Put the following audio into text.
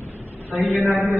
Sayın Genel.